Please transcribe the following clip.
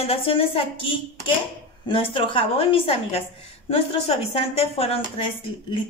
Recomendaciones aquí que nuestro jabón, mis amigas, nuestro suavizante fueron 3 litros.